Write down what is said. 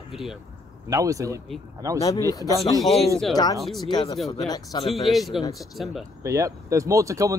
Video. And that was Maybe we could get the whole gang together for the next anniversary 2 years ago in September. But yep, there's more to come on.